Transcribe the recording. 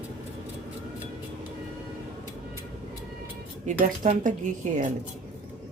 ఈ డస్ట్ అంతా గీకేయాలి.